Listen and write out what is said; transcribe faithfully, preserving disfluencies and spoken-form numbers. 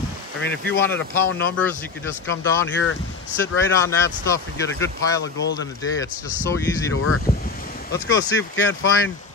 I mean, if you wanted to pound numbers, you could just come down here, sit right on that stuff and get a good pile of gold in a day. It's just so easy to work. Let's go see if we can't find